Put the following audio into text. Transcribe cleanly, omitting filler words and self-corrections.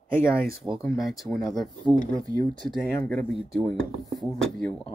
Hey guys, welcome back to another food review. Today I'm going to be doing a food review.